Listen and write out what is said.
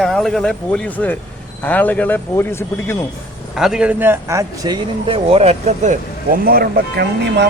ആളുകളെ പോലീസ് പിടിക്കുന്നു. അത് കഴിഞ്ഞ് ആ ചെയിനിന്റെ ഒരറ്റത്ത് ഒന്നോ രണ്ടോ കണ്ണി.